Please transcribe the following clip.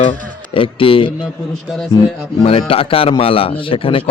একটি মানে টাকার মালা, সেখানে।